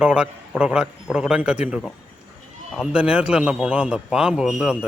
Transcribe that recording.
கொட கொடக் கொட கொடன்னு கத்தின்னு இருக்கும். அந்த நேரத்தில் என்ன பண்ணும், அந்த பாம்பு வந்து அந்த.